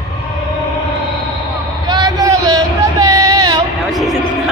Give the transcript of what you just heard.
You're gonna lose the belt. No, she's not.